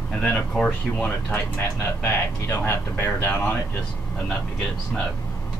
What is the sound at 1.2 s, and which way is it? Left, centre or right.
Speech, left.